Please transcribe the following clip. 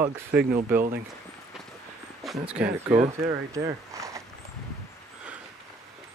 Signal building. That's kind of cool. That's it right there.